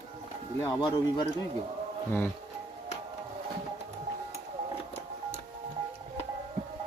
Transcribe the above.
দিলে আবার রবিবারে তুমি পেবে। হুম।